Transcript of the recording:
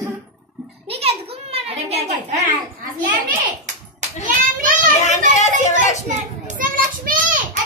నీకెందుకు? శివలక్ష్మి. శివలక్ష్మి.